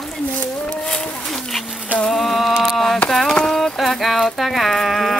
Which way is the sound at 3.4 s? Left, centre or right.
Centre.